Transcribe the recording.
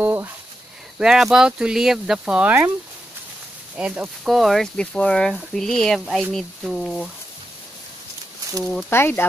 We are about to leave the farm, and of course, before we leave, I need to tidy up.